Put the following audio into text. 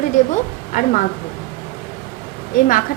দেবো আর মাখবো। এই মাখা।